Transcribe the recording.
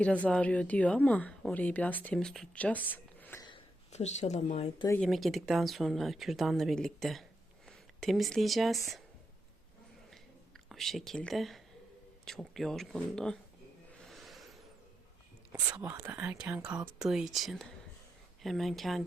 Biraz ağrıyor diyor ama orayı biraz temiz tutacağız. Fırçalamaydı. Yemek yedikten sonra kürdanla birlikte temizleyeceğiz. O şekilde. Çok yorgundu. Sabah da erken kalktığı için hemen kendi